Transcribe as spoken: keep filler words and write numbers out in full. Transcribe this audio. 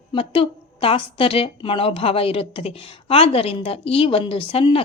ಮತ್ತು ತಾತ್ಸರ್ಯ ಮನೋಭಾವ ಇರುತ್ತದೆ. ಆದ್ದರಿಂದ ಈ ಒಂದು ಸಣ್ಣ.